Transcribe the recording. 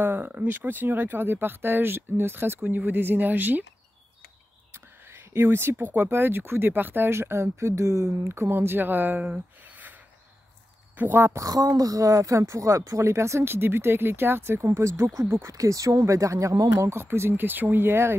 Mais je continuerai de faire des partages, ne serait-ce qu'au niveau des énergies. Et aussi, pourquoi pas, du coup, des partages un peu de, comment dire, pour apprendre, enfin, pour les personnes qui débutent avec les cartes, c'est qu'on me pose beaucoup, beaucoup de questions. Bah, dernièrement, on m'a encore posé une question hier et